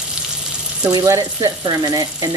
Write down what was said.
So we let it sit for a minute, and